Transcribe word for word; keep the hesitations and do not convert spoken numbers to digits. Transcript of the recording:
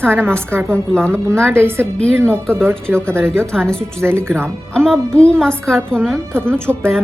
Tane mascarpone kullandım. Bu neredeyse bir nokta dört kilo kadar ediyor. Tanesi üç yüz elli gram. Ama bu mascarpone'un tadını çok beğenmedim.